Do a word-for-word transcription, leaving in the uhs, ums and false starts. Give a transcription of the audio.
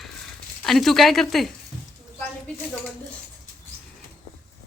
आणि तू काय करते? पाणी पिते जबरदस्त.